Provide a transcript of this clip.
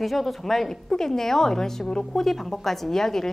드셔도 정말 이쁘겠네요. 이런 식으로 코디 방법까지 이야기를.